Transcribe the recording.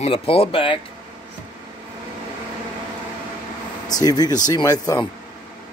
I'm going to pull it back. See if you can see my thumb.